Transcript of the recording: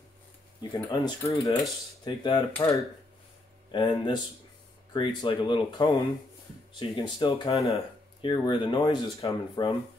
You can unscrew this, take that apart, and this creates like a little cone, so you can still kind of hear where the noise is coming from.